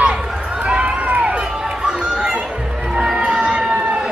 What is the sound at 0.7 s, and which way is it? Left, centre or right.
Run, right.